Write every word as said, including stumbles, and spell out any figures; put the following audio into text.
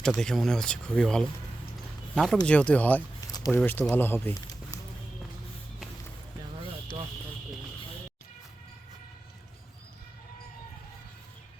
এটা দেখে মনে হচ্ছে খুবই ভালো। নাটক যেহেতু হয়, পরিবেশ তো ভালো হবেই।